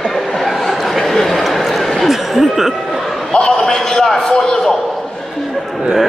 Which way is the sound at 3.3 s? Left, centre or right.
Centre.